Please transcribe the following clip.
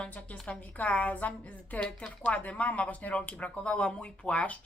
Jak jestem w Ikea, te wkłady mama, właśnie rolki brakowało, mój płaszcz.